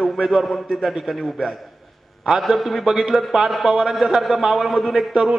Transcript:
उमेदवार म्हणून ते त्या ठिकाणी उभे आहेत. आज जर तुम्ही बघितलं, पार्थ पवारांच्या सारखं मावळमधून एक तरुण.